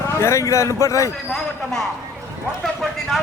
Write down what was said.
இறங்கிறா நிப்பட்றை. மாவட்டமா? Othapatti.